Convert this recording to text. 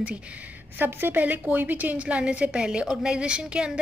सबसे पहले कोई भी चेंज लाने से पहले ऑर्गेनाइजेशन के अंदर।